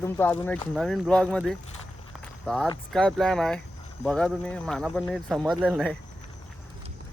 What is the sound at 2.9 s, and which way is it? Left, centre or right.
Speech, centre.